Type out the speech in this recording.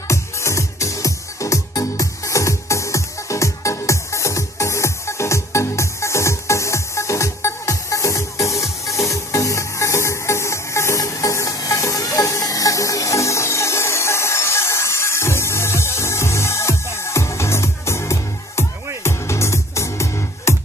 (no speech)